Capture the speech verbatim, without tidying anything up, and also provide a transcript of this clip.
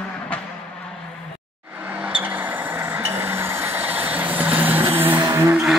(no speech)